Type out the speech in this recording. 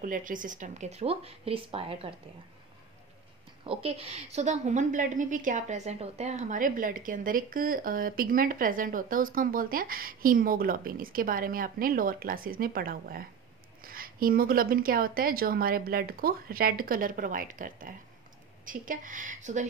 Circulatory system के through respire करते हैं। Okay, so the human blood में भी क्या प्रेजेंट होता है, हमारे ब्लड के अंदर एक पिगमेंट प्रेजेंट होता है, उसको हम बोलते हैं हीमोग्लोबिन। इसके बारे में आपने लोअर क्लासेस में पढ़ा हुआ है। हीमोग्लोबिन क्या होता है, जो हमारे ब्लड को red colour provide करता है, ठीक है। So the